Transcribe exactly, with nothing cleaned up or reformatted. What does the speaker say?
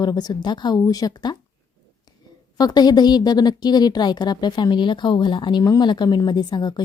बरोबरसुद्धा खाऊ शकता. फक्त हे दही एकदा नक्की घरी ट्राय करा, आपल्या फॅमिलीला खाऊ घाला आणि मग मला कमेंटमध्ये सांगा.